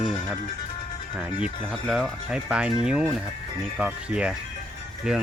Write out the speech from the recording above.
ครับ หยิบนะครับแล้วใช้ปลายนิ้วนะครับนี่ก็เคลียร์ เรื่อง